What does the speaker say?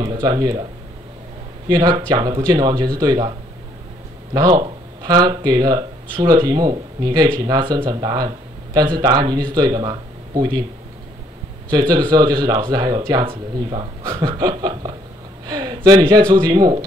你的专业了，因为他讲的不见得完全是对的啊。然后他给了出了题目，你可以请他生成答案，但是答案一定是对的吗？不一定。所以这个时候就是老师还有价值的地方。所以你现在出题目。